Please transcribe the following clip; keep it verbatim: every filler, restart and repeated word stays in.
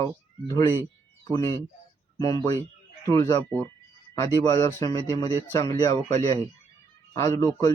धुळे, पुणे, मुंबई, तुळजापूर आदी बाजार समितीमध्ये चांगली आवक आली आहे. आज लोकल.